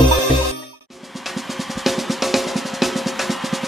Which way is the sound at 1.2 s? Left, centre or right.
Centre.